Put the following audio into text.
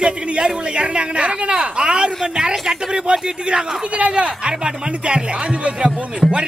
ஏறி உள்ள இறங்கினாங்கன்னா 6 மணி நேரம் கட்டப்படி போட்டு இட்டுக்கிறாங்க. அரைப்பாட்டு மண்ணு தேரல. காஞ்சி போச்சுடா பூமி.